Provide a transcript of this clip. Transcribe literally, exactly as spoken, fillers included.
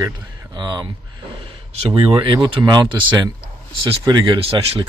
Um, so we were able to mount this in. This is pretty good. It's actually